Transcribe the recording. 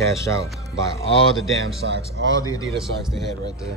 Cash out, buy all the damn socks, all the Adidas socks they had right there.